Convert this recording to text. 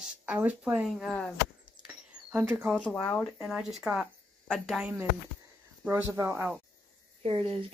I was playing Hunter Calls the Wild, and I just got a diamond Roosevelt elk. Here it is.